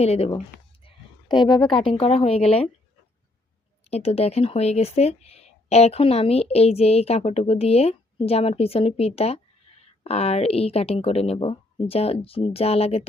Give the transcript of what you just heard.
ফেলে দেব। তো এভাবে কাটিং করা হয়ে গেলে এই তো দেখেন হয়ে গেছে। এখন আমি এই যে এই কাপড়টুকু দিয়ে জামার পিছনে পিতা আর কাটিং করে নেব, যা যা লাগে।